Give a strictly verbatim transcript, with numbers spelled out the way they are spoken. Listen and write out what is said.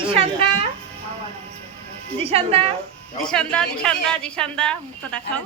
জিশান্দা, জিশান্দা, জিশান্দা, জিশান্দা, জিশান্দা, মুখটা দেখাও।